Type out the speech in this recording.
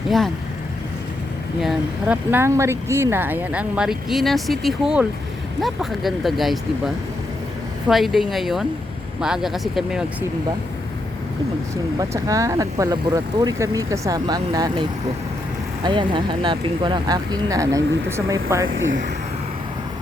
Yan. Yan. Harap ng Marikina. Ayan ang Marikina City Hall. Napakaganda guys, di ba? Friday ngayon. Maaga kasi kami magsimba. Magsimba. Tsaka nagpa-laboratory kami kasama ang nanay ko. Ayan, hahanapin ko ng aking nanay dito sa may parking.